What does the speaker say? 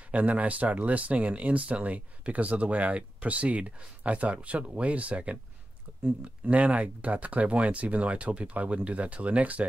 And then I started listening, and instantly, because of the way I proceed, I thought, wait a second. And then I got the clairvoyance, even though I told people I wouldn't do that till the next day.